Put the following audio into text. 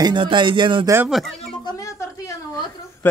Ahí no está diciendo usted, pues. Hoy no hemos comido tortilla nosotros.